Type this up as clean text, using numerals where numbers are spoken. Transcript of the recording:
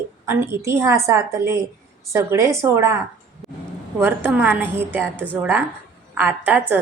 अन इतिहासातले सगळे सोडा, वर्तमानही त्यात जोडा. आताच.